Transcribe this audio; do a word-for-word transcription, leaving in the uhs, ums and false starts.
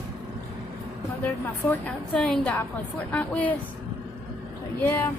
Well, there's my Fortnite thing that I play Fortnite with. So yeah.